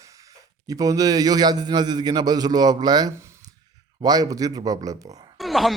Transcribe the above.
இப்போ வந்து யோகி ஆதித்யநாத் இதுக்கு என்ன பதில் சொல்லுவாப்புல? வாயை பற்றிட்டு இருப்பாப்புல. இப்போ. हम।